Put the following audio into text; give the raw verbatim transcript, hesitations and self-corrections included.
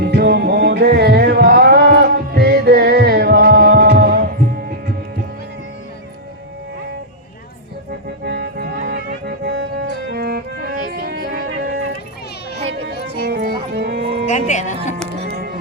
దేవా దేవా. గంతేనా?